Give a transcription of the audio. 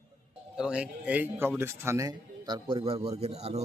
এবং এই কবরস্থানে তার পরিবারবর্গের আরও।